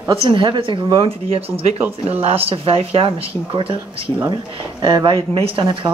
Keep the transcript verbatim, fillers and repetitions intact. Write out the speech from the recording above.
Wat is een habit, een gewoonte die je hebt ontwikkeld in de laatste vijf jaar, misschien korter, misschien langer, uh, waar je het meest aan hebt gehad?